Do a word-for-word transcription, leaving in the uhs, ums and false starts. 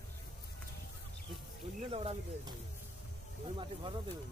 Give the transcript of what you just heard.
लौड़ा में दे वही माटी भर दे।